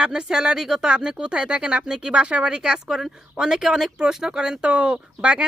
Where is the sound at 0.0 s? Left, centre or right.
Centre.